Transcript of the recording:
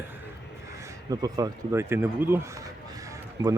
Ну, поки туди йти не буду, бо